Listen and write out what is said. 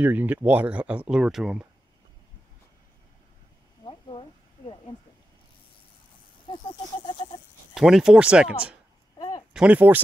Here you can get water, a lure to them. Right lure. Look at that instant. 24 seconds. 24